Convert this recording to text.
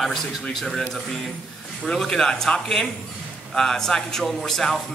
5 or 6 weeks, whatever it ends up being. We're going to look at top game, side control, north-south.